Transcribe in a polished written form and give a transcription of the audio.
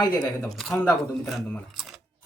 माहिती आहे का? एकदम खाऊन दाखवतो मित्रांनो तुम्हाला.